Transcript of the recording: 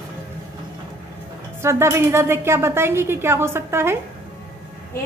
श्रद्धा बहन इधर देख के आप बताएंगे कि क्या हो सकता है?